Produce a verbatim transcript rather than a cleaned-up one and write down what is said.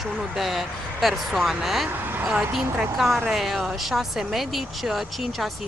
unu de persoane, dintre care șase medici, cinci asistenți.